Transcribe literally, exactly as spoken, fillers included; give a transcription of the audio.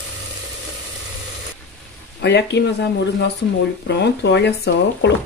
Olha aqui, meus amores, nosso molho pronto, olha só, coloquei.